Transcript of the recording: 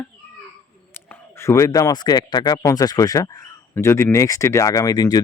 সুপারির দাম আজকে 1 টাকা 50 পয়সা। যদি নেক্সট ডে আগামী দিন যদি।